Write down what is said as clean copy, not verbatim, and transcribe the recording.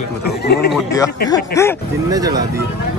बताओ, मुंह मुड़ दिया। जिनने जला दी।